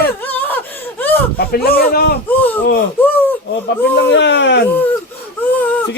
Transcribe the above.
Papel lang yan, oh. Oh, papel lang yan. Sige.